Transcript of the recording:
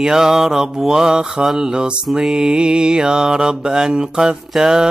يا رب وخلصني، يا رب أنقذت.